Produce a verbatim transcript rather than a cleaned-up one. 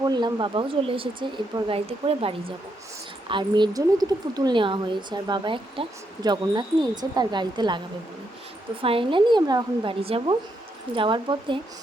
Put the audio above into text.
বললাম, বাবাও চলে এসেছে, এরপর গাড়িতে করে বাড়ি যাব। আর মেয়ের জন্য দুটো পুতুল নেওয়া হয়েছে, আর বাবা একটা জগন্নাথ নিয়েছে তার গাড়িতে লাগাবে বলে। তো ফাইনালি আমরা এখন বাড়ি যাব। যাওয়ার পথে।